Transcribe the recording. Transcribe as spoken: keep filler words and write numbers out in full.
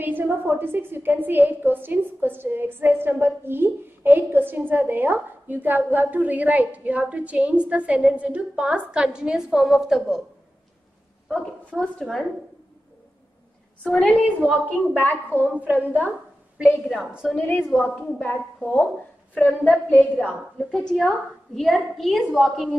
Page number forty-six, you can see eight questions. Question, exercise number E, eight questions are there. You have, you have to rewrite. You have to change the sentence into past continuous form of the verb. Okay, first one. Sunil is walking back home from the playground. Sunil is walking back home from the playground. Look at here. Here he is walking.